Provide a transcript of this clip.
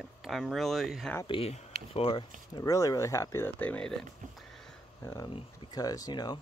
I'm really happy really, really happy that they made it. Because, you know,